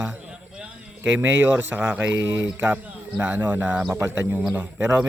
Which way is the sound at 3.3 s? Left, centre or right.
Right.